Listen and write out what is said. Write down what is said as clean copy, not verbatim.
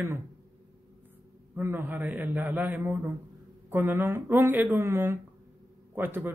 Ɗum ɗon haray ella alaa e muɗum. Kono non ɗum e ɗum mun ko accugol.